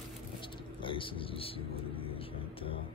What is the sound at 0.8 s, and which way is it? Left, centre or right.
Music, centre.